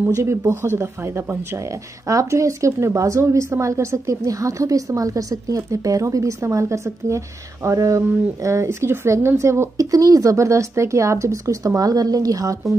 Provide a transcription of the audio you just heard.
मुझे भी बहुत ज़्यादा फ़ायदा पहुंचाया है। आप जो है इसके अपने बाजुओं में भी इस्तेमाल कर सकती हैं, अपने हाथों पे इस्तेमाल कर सकती हैं, अपने पैरों पे भी इस्तेमाल कर सकती हैं। और इसकी जो फ्रेगनेंस है वो इतनी ज़बरदस्त है कि आप जब इसको इस्तेमाल कर लेंगी हाथ में।